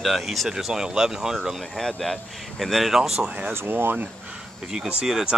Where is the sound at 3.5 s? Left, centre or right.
Right.